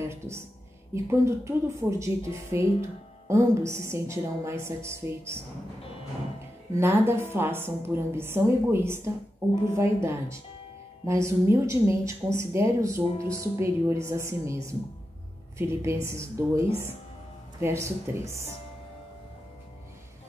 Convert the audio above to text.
E quando tudo for dito e feito, ambos se sentirão mais satisfeitos. Nada façam por ambição egoísta ou por vaidade, mas humildemente considere os outros superiores a si mesmo. Filipenses 2, verso 3.